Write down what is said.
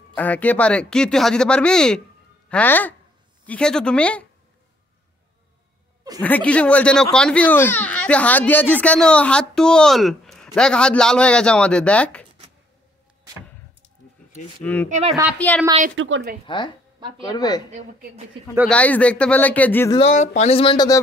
হ্যাঁ, কে পারে? কি তুই হাত দিতে পারবি? হ্যাঁ, কি খেয়েছো তুমি? কিছু বলছে না, কনফিউজ। তুই হাত দিয়েছিস কেন? হাত তুল, দেখ হাত লাল হয়ে গেছে আমাদের, দেখ। এবার বাপি আর মা একটু করবে। হ্যাঁ করবে। তো গাইস দেখতে পেলে কে জিতলো, পানিশমেন্টটা।